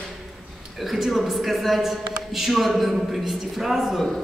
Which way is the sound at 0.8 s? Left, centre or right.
Centre.